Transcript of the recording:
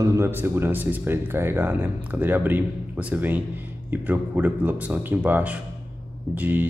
No App Segurança, você espera ele carregar, né? Quando ele abrir, você vem e procura pela opção aqui embaixo de